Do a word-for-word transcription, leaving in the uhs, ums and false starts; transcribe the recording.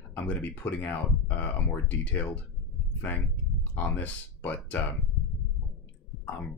I'm gonna be putting out uh, a more detailed thing on this, but um, I'm